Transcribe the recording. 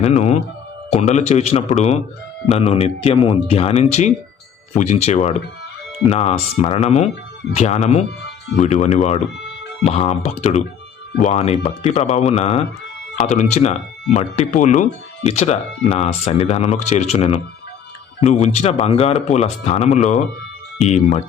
కుండలు చేయించినప్పుడు నన్ను నిత్యము ధ్యానించి పూజించేవాడు. నా స్మరణము ధ్యానము విడువనివాడు, మహాభక్తుడు. వాని భక్తి ప్రభావమున అతడుంచిన మట్టి పూలు ఇచ్చట నా సన్నిధానముకు చేర్చునెను. నువ్వు ఉంచిన బంగారు పూల స్థానములో ఈ మట్టి.